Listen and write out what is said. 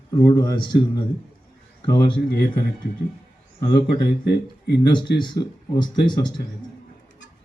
Road as ఉన్నది, కావాల్సింది air connectivity. అదొకటి అయితే ఇండస్ట్రీస్ వస్తాయి, సస్టైన్ అవుతాయి.